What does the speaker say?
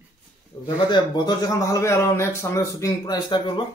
बादे বতর যখন ভালো হবে আর নেক্সট আমরা শুটিং পুরো স্টার্ট করবো।